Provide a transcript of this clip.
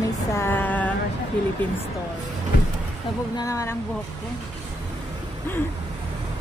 Sa Philippine store. Sabog na naman ang buhok ko.